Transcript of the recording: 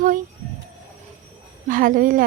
হই, ভালোই।